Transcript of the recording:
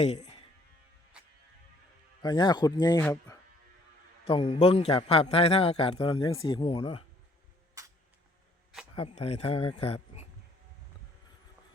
พญาครุฑใหญ่ครับ ต้องเบิ่งจากภาพถ่ายทางอากาศตอนนั้นยังสีหัวเนาะ ภาพถ่ายทางอากาศ